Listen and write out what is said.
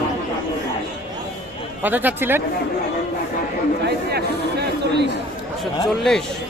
কত চাচ্ছিলেন? 140।